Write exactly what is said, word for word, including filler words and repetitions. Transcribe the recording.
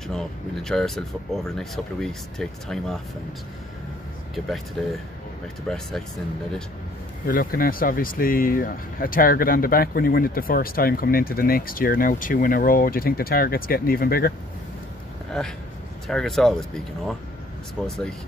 You know, we'll enjoy ourselves over the next couple of weeks, take the time off and get back to the back to brass tacks and that it. You're looking at obviously a target on the back when you win it the first time, coming into the next year, now two in a row. Do you think the target's getting even bigger? Uh, target's always big, you know. I suppose like.